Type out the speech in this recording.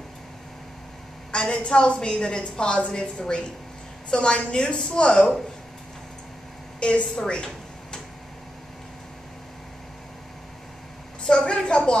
And it tells me that it's positive 3. So my new slope is 3. So I've got a couple